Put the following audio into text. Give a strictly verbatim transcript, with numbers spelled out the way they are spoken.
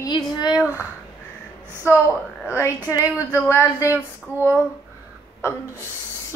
So, like, today was the last day of school. I'm